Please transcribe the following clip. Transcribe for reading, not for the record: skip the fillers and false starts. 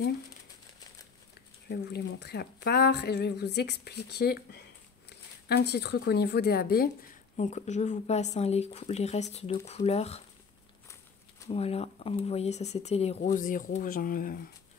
Je vais vous les montrer à part et je vais vous expliquer un petit truc au niveau des AB. Donc je vous passe, hein, les restes de couleurs. Voilà, vous voyez, ça c'était les roses et rouges. Hein.